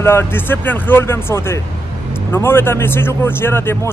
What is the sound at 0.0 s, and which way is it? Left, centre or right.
Speech, left.